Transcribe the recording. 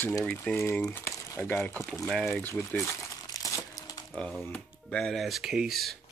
And everything. I got a couple mags with it. Badass case.